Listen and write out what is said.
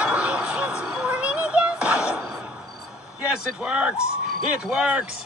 Am I transforming again? Yes, it works! It works!